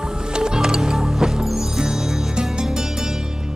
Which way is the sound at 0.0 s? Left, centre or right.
Centre.